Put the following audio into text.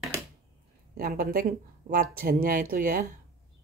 Yang penting wajannya itu ya.